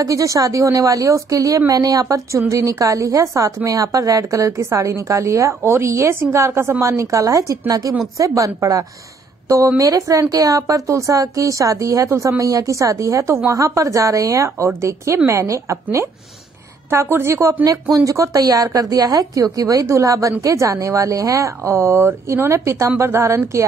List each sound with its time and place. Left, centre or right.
0.0 s a woman's voice: right